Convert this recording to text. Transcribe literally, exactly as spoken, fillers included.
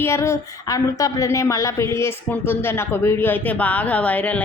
Year అమృత ప్రణయ్ మళ్ళీ పెళ్లి చేసుకుంటుంది అని ఒక వీడియో అయితే బాగా వైరల్.